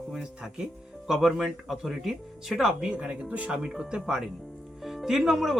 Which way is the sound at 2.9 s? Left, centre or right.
Right.